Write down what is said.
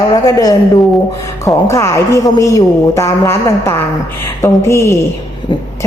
แล้วก็เดินดูของขายที่เขามีอยู่ตามร้านต่างๆ ตรงที่